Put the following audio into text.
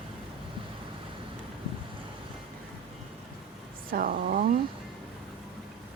2